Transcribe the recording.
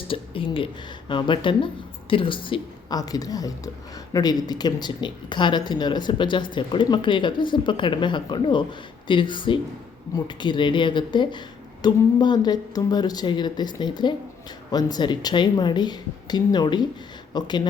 ಹೀಗೆ ಬಟನ್ನ ತಿರುಗಿಸಿ ಹಾಕಿದರೆ ಆಯಿತು. ನೋಡಿ, ಈ ರೀತಿ ಕೆಂಪು ಚಟ್ನಿ ಖಾರ ತಿನ್ನೋರು ಸ್ವಲ್ಪ ಜಾಸ್ತಿ ಹಾಕ್ಕೊಳ್ಳಿ, ಮಕ್ಕಳಿಗಾದರೆ ಸ್ವಲ್ಪ ಕಡಿಮೆ ಹಾಕ್ಕೊಂಡು ತಿರುಗಿಸಿ ಮುಟ್ಕಿ ರೆಡಿ ಆಗುತ್ತೆ. ತುಂಬ ಅಂದರೆ ತುಂಬ ರುಚಿಯಾಗಿರುತ್ತೆ ಸ್ನೇಹಿತರೆ. ಒಂದು ಸರಿ ಟ್ರೈ ಮಾಡಿ ತಿಂದು ನೋಡಿ, ಓಕೆನಾ?